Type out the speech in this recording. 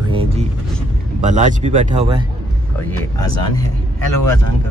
हैं जी, बलाज भी बैठा हुआ है और ये आज़ान है। हेलो आज़ान।